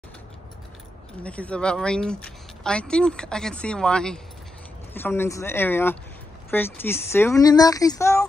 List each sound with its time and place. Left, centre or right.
1.2 s speech: centre